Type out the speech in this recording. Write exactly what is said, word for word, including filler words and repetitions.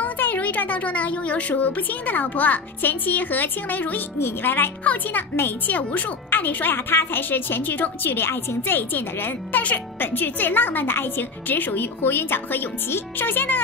在《如懿传》当中呢，拥有数不清的老婆，前期和青梅如意腻腻歪歪，后期呢美妾无数。按理说呀，他才是全剧中距离爱情最近的人。但是本剧最浪漫的爱情只属于胡云角和永琪。首先呢。